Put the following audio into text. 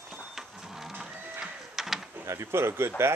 Now if you put a good back